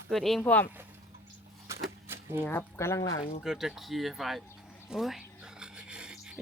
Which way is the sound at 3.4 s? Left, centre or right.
Centre.